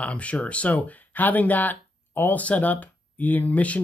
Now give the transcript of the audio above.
I'm sure. So having that all set up, your mission